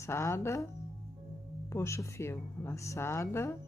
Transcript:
Laçada, puxo o fio, laçada.